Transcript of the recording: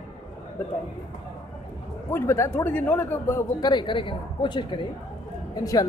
बताएं। कुछ बताएं, थोड़ी सी नॉलेज वो करें, कोशिश करें इंशाअल्लाह।